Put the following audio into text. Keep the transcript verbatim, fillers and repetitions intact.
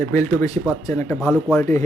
বেল্টও বেশি পাচ্ছেন, একটা ভালো কোয়ালিটির।